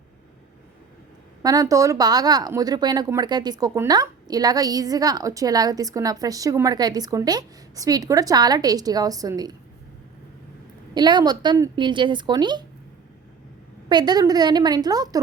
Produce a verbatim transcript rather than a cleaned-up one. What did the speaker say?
మనం తోలు బాగా ముదిరిపోయిన గుమ్మడికాయ తీసుకోకుండా ఇలాగ ఈజీగా వచ్చేలాగా తీసుకున్న ఫ్రెష్ గుమ్మడికాయ తీసుకుంటే స్వీట్ కూడా చాలా టేస్టీగా వస్తుంది. ఇలాగ మొత్తం పీల్ చేసేసుకొని, పెద్దది ఉంటుంది కదండి మన ఇంట్లో.